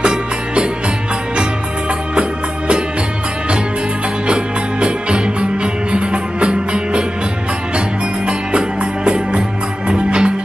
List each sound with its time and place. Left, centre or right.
0.0 s music: right
4.3 s music: right
8.3 s music: right